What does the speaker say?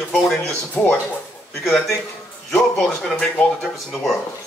Your vote and your support, because I think your vote is going to make all the difference in the world.